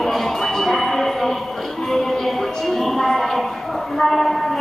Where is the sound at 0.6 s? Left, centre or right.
Centre.